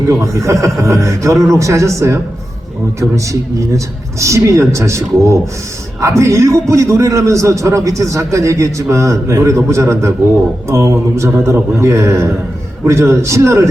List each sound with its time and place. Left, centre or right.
0.1 s a man's voice: right